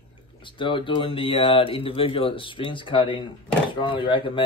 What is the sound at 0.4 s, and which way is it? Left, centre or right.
Speech, centre.